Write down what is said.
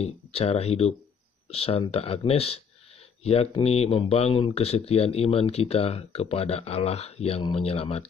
Cara hidup Santa Agnes, yakni membangun kesetiaan iman kita kepada Allah yang menyelamatkan.